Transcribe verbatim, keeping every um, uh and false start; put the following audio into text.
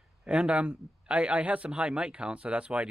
And um, I, I had some high mite counts, so that's why I